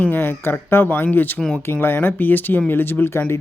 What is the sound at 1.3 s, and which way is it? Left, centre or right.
Speech, centre.